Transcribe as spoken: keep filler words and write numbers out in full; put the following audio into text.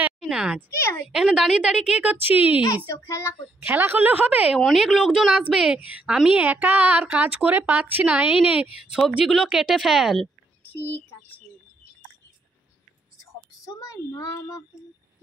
না, এখানে দাঁড়িয়ে দাঁড়িয়ে কে করছিস? খেলা খেলা করলে হবে? অনেক লোকজন আসবে, আমি একা আর কাজ করে পাচ্ছি না। এই নে সবজিগুলো কেটে ফেল। ঠিক আছে। সবসময় মা আমাকে।